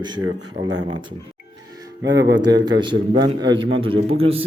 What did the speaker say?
Bir şey yok. Allah'a emanet olun. Merhaba değerli kardeşlerim. Ben Ercüment Hoca. Bugün